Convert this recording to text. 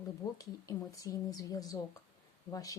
Глибокий емоційний зв'язок. Ваші